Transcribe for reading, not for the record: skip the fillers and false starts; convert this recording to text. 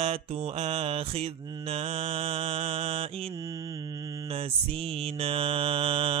تؤاخذنا إن نسينا.